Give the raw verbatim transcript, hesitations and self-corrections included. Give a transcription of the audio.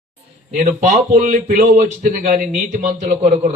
నేను పాపుల్ని పిలువచ్చుతిని గాని నీతిమంతుల కొరకు.